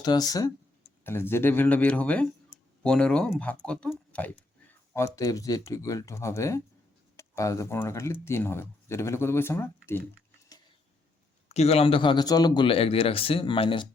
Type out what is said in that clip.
আছে, তাহলে জেডের ভ্যালুটা বের হবে 15 ভাগ কত? 5। অতএব Z equal to হবে 5 15 কাটলে 3 হবে। জেডের ভ্যালু কত বলছি আমরা? 3। কী করলাম দেখো, আগে চলকগুলো এক দিয়ে রাখছি, মাইনাস।